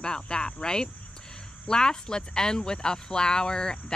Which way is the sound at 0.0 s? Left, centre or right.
Left.